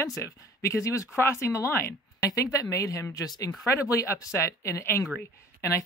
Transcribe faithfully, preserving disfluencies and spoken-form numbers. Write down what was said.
Because he was crossing the line. I think that made him just incredibly upset and angry. And I